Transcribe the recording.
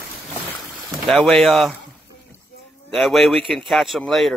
That way we can catch them later.